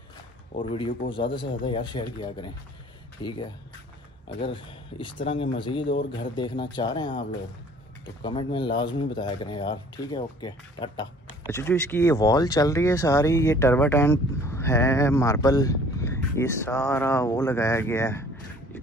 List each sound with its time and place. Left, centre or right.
0.6 s speech: centre
4.5 s speech: centre
5.9 s a man's voice: left
6.3 s speech: centre